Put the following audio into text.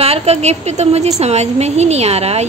बार का गिफ्ट तो मुझे समझ में ही नहीं आ रहा।